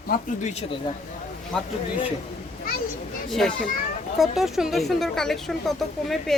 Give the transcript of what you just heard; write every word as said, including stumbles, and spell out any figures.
মাত্র দুইশো টাকা, মাত্র দুইশো। দেখেন কত সুন্দর সুন্দর কালেকশন, কত কমে পেয়ে।